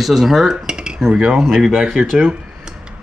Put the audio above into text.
This doesn't hurt. Here we go. Maybe back here too.